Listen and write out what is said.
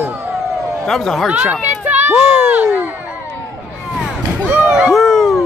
That was a hard shot. Woo! Woo!